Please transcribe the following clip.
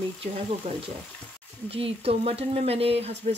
Meet जो है वो गल जाए। जी तो मटन में मैंने हस्बे।